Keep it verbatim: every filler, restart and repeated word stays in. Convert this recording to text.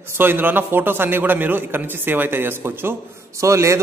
So ఇందులో ఉన్న photos అన్ని కూడా మీరు ఇక్కడ నుంచి సేవ్ అయితే చేసుకోవచ్చు. సో లేదు.